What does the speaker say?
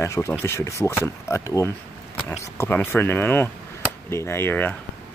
I show some fish for the folks them at home. And a couple of my friends them, you know, they in the area.